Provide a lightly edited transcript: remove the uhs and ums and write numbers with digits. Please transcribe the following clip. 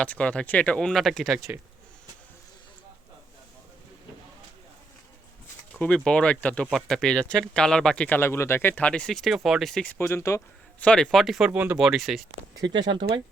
কাজ করা থাকছে। এটা ওড়নাটা কি থাকছে? খুবই বড় একটা দোপাট্টা পেয়ে যাচ্ছেন। কালার বাকি কালারগুলো দেখে 36 থেকে 46 পর্যন্ত, সরি 44 পর্যন্ত বডি সাইজ, ঠিক না শান্ত ভাই?